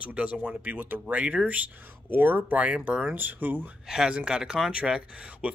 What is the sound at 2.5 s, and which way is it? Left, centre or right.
Speech, right.